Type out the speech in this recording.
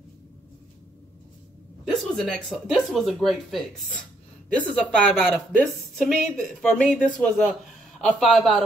This was an excellent, this was a great fix. This is a 5 out of, this to me, for me, this was a 5 out of